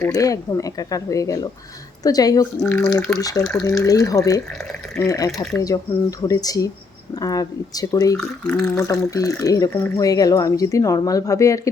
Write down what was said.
পড়ে একদম একাকার হয়ে গেল। তো যাই হোক, মানে পরিষ্কার করে নিলেই হবে। এক হাতে যখন ধরেছি আর ইচ্ছে করেই মোটামুটি এরকম হয়ে গেল। আমি যদি নর্মালভাবে আর কি।